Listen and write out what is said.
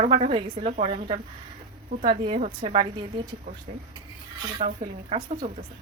আরো বাঁকা হয়ে গেছিলো, পরে আমি এটা পুতা দিয়ে হচ্ছে বাড়ি দিয়ে দিয়ে ঠিক করছি, কিন্তু তাও ফেলিনি, কাজ তো চলতেছে।